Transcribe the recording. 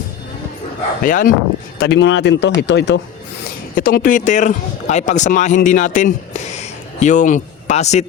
Ayan, tabi muna natin to. Ito. Itong tweeter ay pagsamahin din natin yung positive.